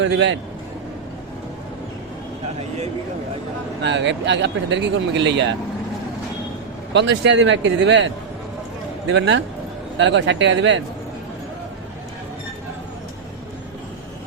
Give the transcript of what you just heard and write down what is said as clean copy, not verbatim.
করে দিবেন না? আগে আপনার সাথে কি করবো গেলে গিয়া 50 টাকা দিবেন, 1 কেজি দিবেন? দিবেন না? তাহলে কয় 60 টাকা দিবেন?